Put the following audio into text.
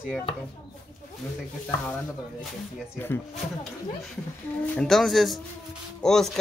Cierto. No sé qué están hablando, pero yo dije sí, es cierto. Entonces, Oscar.